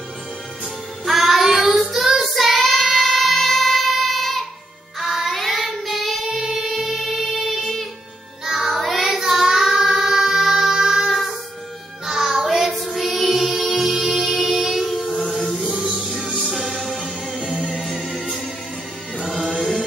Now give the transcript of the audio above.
I used to say, I am me. Now it's us, now it's we. I used to say, I